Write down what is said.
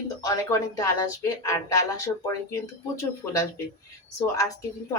কিন্তু অনেক অনেক ডাল আসবে, আর ডাল আসার পরে কিন্তু প্রচুর ফুল আসবে। সো আজকে কিন্তু